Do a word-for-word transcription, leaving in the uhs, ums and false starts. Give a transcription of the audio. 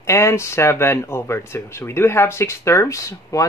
and seven over two. So we do have six terms. one,